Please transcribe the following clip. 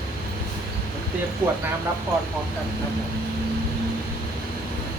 เตรียมกรวดน้ำรับพรพร้อมกันครับผม